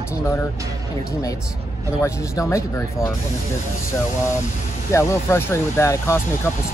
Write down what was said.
Team owner and your teammates. Otherwise, you just don't make it very far in this business. So, yeah, a little frustrated with that. It cost me a couple.